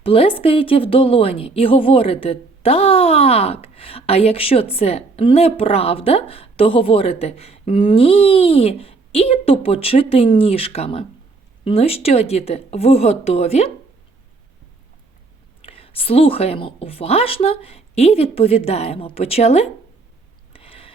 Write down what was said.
Плескаєте в долоні і говорите "так". А якщо це неправда, то говорите "ні" і тупочите ніжками. Ну що, діти, ви готові? Слухаємо уважно і відповідаємо. Почали?